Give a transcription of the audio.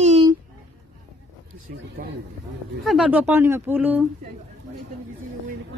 Hai, ba 2 pound 50.